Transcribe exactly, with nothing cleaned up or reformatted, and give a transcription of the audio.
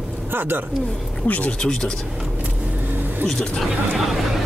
هدر. واش درت واش درت واش درت؟